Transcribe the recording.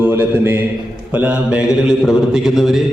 അതുപോലെ തന്നെ പല മേഖലകളിൽ പ്രവർത്തിക്കുന്നവരെ.